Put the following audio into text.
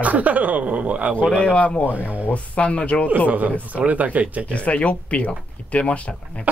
これはもうね、もうおっさんの常套句ですから。それだけは言っちゃいけない。実際ヨッピーが言ってましたからね。